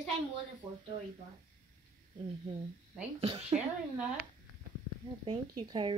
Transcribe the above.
Time wasn't for story, but. Mm-hmm. Thanks for sharing that. Yeah, thank you, Kyrie.